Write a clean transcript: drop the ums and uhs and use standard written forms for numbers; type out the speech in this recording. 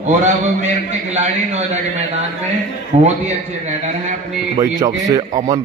और अब मेरठ के खिलाड़ी नोएडा के मैदान में बहुत ही अच्छे रेडर हैं अपनी भाई। चौक से अमन।